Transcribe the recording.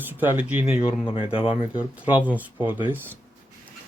Süper Lig'i yine yorumlamaya devam ediyorum. Trabzonspor'dayız.